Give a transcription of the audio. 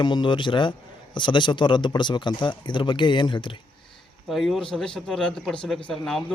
ಮುಂದುವರಿಸಿದ್ರೆ ಸದಸ್ಯತ್ವ ರದ್ದುಪಡಿಸ್ಬೇಕಂತ, ಇದ್ರ ಬಗ್ಗೆ ಏನು ಹೇಳ್ತೀರಿ? ಇವ್ರ ಸದಸ್ಯತ್ವ ರದ್ದುಪಡಿಸ್ಬೇಕು ಸರ್. ನಮ್ಮದು.